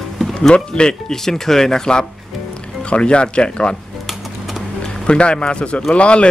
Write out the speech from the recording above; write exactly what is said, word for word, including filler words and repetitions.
รถเหล็กอีกเช่นเคยนะครับ ขออนุญาตแกะก่อน เพิ่งได้มาสดๆร้อนๆเลย